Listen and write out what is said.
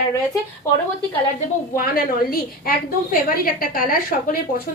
রয়েছে। পরবর্তী কালার দেবো one and only, একদম ফেভারিট একটা কালার, সকলের পছন্দ।